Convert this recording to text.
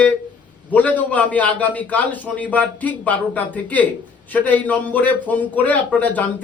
বলে দেবো আমি আগামীকাল শনিবার ঠিক 12টা থেকে, সেটা এই নম্বরে ফোন করে আপনারা জানতে।